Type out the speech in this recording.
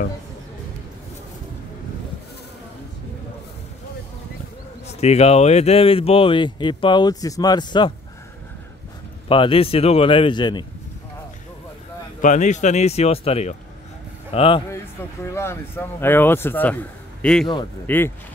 Stigao je David Bowie i pauci s Marsa. Pa di si dugo neviđeni? Pa ništa nisi ostario. A? Sve isto ko i lani, samo Evo od srca. I?